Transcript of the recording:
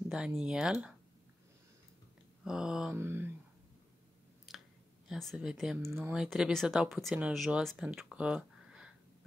Daniel. Ia să vedem noi. Trebuie să dau puțin în jos pentru că